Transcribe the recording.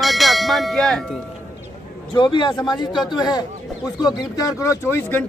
समाज का अपमान किया है, जो भी असामाजिक तत्व है उसको गिरफ्तार करो 24 घंटे।